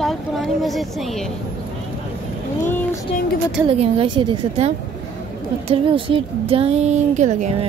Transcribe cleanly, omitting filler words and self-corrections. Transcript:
साल पुरानी मस्जिद से ही है, ये उस टाइम के पत्थर लगे हुए हैं गाइस, ये देख सकते हैं आप, पत्थर भी उसी टाइम के लगे हुए हैं।